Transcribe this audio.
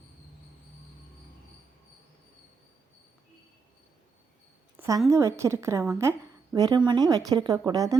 சங்கு வச்சிருக்கிறவங்க வெறுமனே வச்சிருக்கக்கூடாது.